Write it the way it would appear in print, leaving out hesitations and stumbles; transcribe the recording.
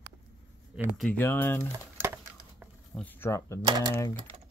Empty gun. Let's drop the mag.